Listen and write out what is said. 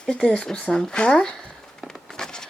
I to jest ósemka.